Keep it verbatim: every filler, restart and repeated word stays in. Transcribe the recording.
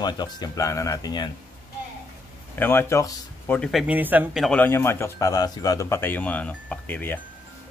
Mga chokes, timplahan na natin yan. Ayan mga chokes, forty-five minutes namin pinakuloan niya mga chokes para siguradong patay yung mga ano, bacteria.